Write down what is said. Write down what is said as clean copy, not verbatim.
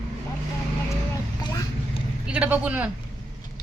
इकडे बघून म्हण.